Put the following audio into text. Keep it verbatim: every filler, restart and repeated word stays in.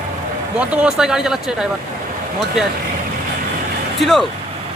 মদ্যপ অবস্থায় গাড়ি চালাচ্ছে ড্রাইভার, মদ খেয়ে আছে। ছিল।